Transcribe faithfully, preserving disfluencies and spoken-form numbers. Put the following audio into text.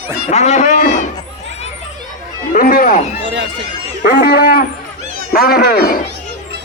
Bangladesh, India, India, Bangladesh.